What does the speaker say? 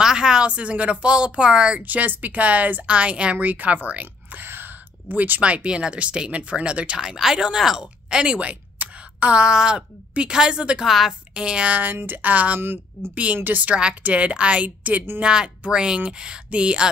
My house isn't going to fall apart just because I am recovering, which might be another statement for another time. I don't know. Anyway, because of the cough and being distracted, I did not bring the